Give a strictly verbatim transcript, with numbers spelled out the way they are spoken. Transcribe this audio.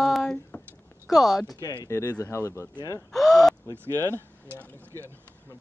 My God. Okay. It is a halibut. Yeah? Looks good? Yeah, looks good.